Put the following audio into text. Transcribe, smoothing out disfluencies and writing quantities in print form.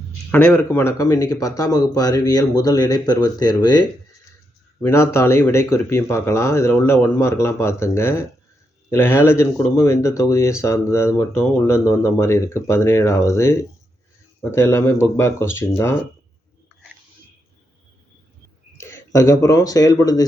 அனைவருக்கும் வணக்கம். இன்றைக்கி 10ஆம் வகுப்பு அறிவியல் முதல் இடைப்பருவத் தேர்வு வினாத்தாளை விடை குறிப்பையும் பார்க்கலாம். இதில் உள்ள 1 மார்க்லாம் பார்த்துங்க. இதில் ஹேலஜன் குடும்பம் எந்த தொகுதியை சார்ந்தது, அது மட்டும் உள்ளேருந்து வந்த மாதிரி இருக்குது 17வது. மற்ற எல்லாமே book back question தான். அதுக்கப்புறம் செயல்படும்.